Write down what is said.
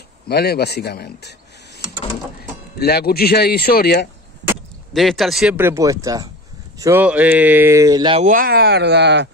¿vale? Básicamente. La cuchilla divisoria debe estar siempre puesta. Yo la guarda.